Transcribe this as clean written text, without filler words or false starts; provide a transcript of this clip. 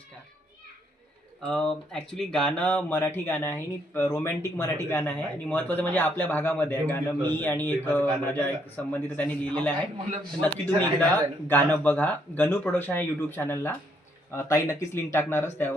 Actually गाणं मराठी गाणं आहे आणि रोमॅन्टिक मराठी गाणं आहे आणि महत्त्वाचं म्हणजे आपल्या भागामध्ये आहे गाणं. मी आणि एक माझ्या एक संबंधित त्यांनी लिहिलेलं आहे. तर नक्की तुम्ही एकदा गाणं बघा गणू प्रोडक्शन या यूट्यूब चॅनलला. ताई नक्कीच लिंक टाकणारच त्यावर.